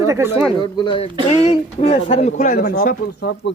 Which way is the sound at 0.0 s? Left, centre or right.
Centre.